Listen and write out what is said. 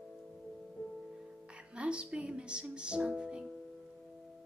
I must be missing something.